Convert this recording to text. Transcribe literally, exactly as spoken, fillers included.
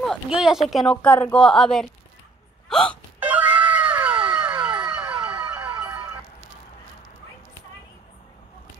Yo ya sé que no cargó. A ver. ¡Oh!